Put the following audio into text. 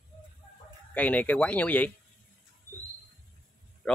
Cây này cây quái nha quý vị.